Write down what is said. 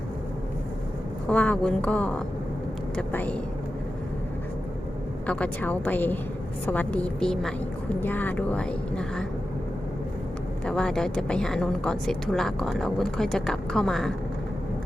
เพราะว่าวุ้นก็ จะไป เอากระเช้าไปสวัสดีปีใหม่คุณย่าด้วยนะคะ แต่ว่าเดี๋ยวจะไปหานนท์ก่อนเสร็จธุระก่อนแล้ววุ้นค่อยจะกลับเข้ามา